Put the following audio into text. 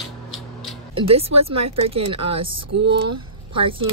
This was my freaking school parking.